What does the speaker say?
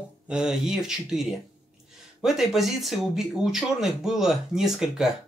ef4. В этой позиции у черных было несколько